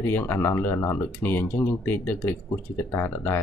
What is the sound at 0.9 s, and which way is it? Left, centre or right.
Speech, left.